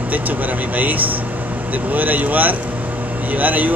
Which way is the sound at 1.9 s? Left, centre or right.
Right.